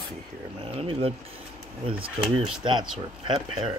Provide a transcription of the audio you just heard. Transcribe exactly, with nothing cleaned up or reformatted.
See here, man. Let me look what his career stats were. Pep Harris.